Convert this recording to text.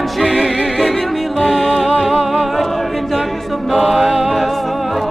Giving me light in darkness of night.